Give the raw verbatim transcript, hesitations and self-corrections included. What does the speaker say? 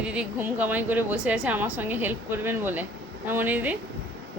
দিদি ঘুম কামাই করে বসে আছে আমার সঙ্গে হেল্প করবেন বলে। হ্যাঁ মনি দিদি?